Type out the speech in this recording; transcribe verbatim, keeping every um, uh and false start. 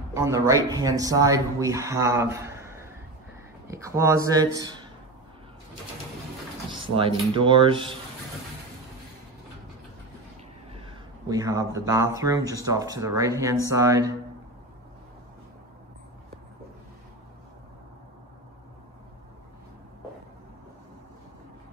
On the right-hand side, we have a closet, sliding doors. We have the bathroom just off to the right-hand side.